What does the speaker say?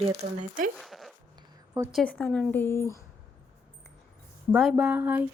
వీడియోతోనైతే వచ్చేస్తానండి. Bye bye.